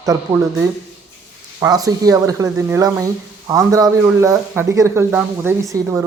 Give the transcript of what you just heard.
தற்பொழுது வாசுகி அவர்களது நிலைமை ஆந்திராவில் உள்ள நடிகர்கள் தான் உதவி செய்து.